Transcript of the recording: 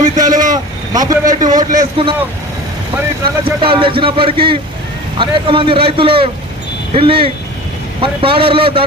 విధాలుగా మభ్యపెట్టి ఓట్లు వేసుకున్నాం. మరి నల్ల చట్టాలు తెచ్చినప్పటికీ అనేక మంది రైతులు ఢిల్లీ మరి బార్డర్లో.